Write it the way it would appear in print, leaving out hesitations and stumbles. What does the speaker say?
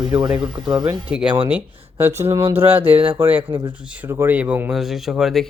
Video record করতে পারবেন ঠিক এমনই। তাহলে চলুন বন্ধুরা, দেরি না করে এখনই ভিডিওটি শুরু করি এবং মনোযোগ সহকারে দেখি।